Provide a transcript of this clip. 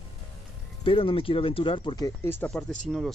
Pero no me quiero aventurar porque esta parte sí no lo